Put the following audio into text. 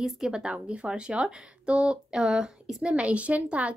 के बताऊंगी for sure. तो इसमें मेंशन था।